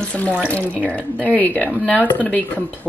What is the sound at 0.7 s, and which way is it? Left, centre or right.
Speech, right.